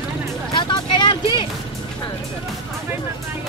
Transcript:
Shout out kay RG!